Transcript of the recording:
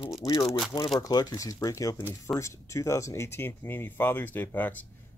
We are with one of our collectors. He's breaking open the first 2018 Panini Father's Day packs.